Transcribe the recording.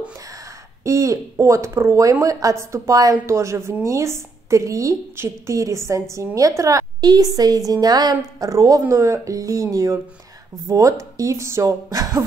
И от проймы отступаем тоже вниз 3-4 сантиметра и соединяем ровную линию. Вот и все.